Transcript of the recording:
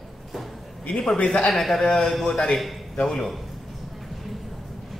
Ini perbezaan antara dua tarikh dahulu.